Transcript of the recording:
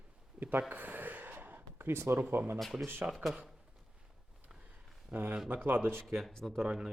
І так, крісло рухоме на коліщатках. Накладочки з натуральної.